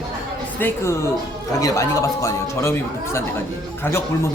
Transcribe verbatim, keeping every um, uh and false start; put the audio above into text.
스테이크 가게를 많이 가봤을 거 아니에요. 저렴이부터 비싼 데까지. 가격 불문.